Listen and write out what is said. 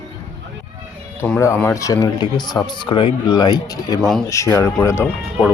তোমরা আমার চ্যানেলটিকে সাবস্ক্রাইব, লাইক এবং শেয়ার করে দাও।